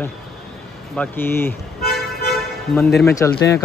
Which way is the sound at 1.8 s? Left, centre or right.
Left.